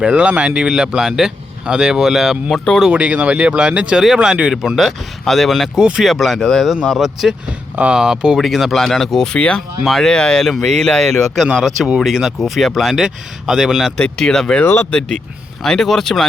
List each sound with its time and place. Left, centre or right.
0.0 s speech: right
2.9 s speech: right
4.0 s speech: centre
4.8 s speech: centre
5.7 s speech: centre
6.1 s speech: centre
7.0 s speech: centre
8.4 s speech: centre
10.1 s speech: centre
10.4 s speech: centre
13.9 s speech: centre
14.6 s speech: left
15.6 s speech: centre